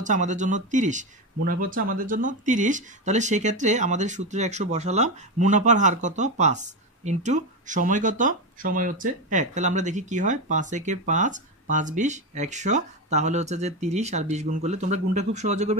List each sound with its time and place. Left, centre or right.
0.0 s speech: right